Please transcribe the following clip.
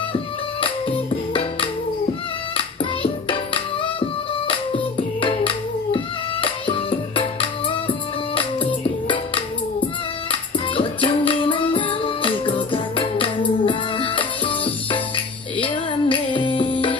꽃향기만 남기고 갔단다. You and me.